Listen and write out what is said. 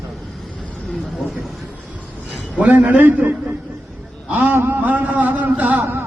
ಕೊಲೆ ನಡೆಯಿತು. ಆ ಮರಣವಾದಂತಹ.